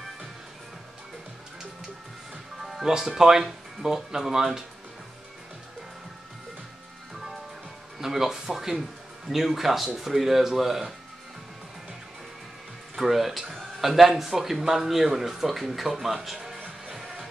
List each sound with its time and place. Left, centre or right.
2.6 s music: centre
2.9 s speech: centre
8.0 s speech: centre
12.9 s speech: centre
16.5 s music: right
16.9 s music: centre